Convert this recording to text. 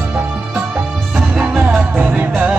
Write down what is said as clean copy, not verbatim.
सरना कर।